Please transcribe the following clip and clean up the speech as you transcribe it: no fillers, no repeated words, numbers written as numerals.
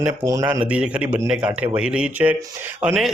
અને પૂર્ણા નદી જે ખરી બંને કાંઠે વહી રહી છે અને.